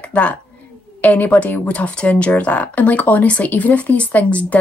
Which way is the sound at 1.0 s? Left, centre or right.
Left.